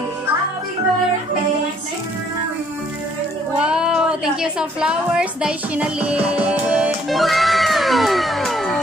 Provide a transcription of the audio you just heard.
Happy birthday to you. Wow, thank you sa flowers, Dai Shinalin.